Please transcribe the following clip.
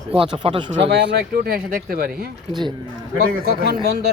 ও আচ্ছা, ফাটা শুরু হয়ে সবাই আমরা একটু উঠে এসে দেখতে পারি। হ্যাঁ। জি। কখন বন্ধ।